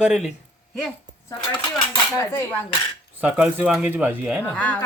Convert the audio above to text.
करेली. हे सकाळची वांग. सकाळची वांग्याची भाजी आहे ना? हा.